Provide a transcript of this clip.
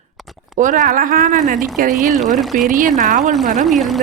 ஒரு அழகான நதிக்கரையில் ஒரு பெரிய நாவல் மரம் இருந்தது.